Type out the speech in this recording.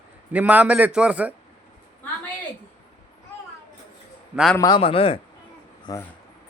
ನಿಮ್ಮ ಮಾಮೇಲೆ ತೋರ್ಸ. ಮಾಮ ಏನೈತಿ? ನಾನು ಮಾಮನ. ಹಾಂ.